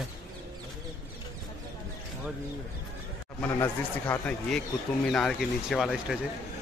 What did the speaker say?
आप मन नजदीक से दिखात हूँ, ये कुतुब मीनार के नीचे वाला स्टेज है।